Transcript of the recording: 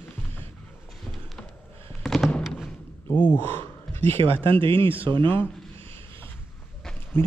Dije bastante bien y sonó. Mirá.